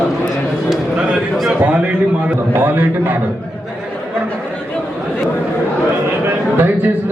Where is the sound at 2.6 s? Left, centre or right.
Right.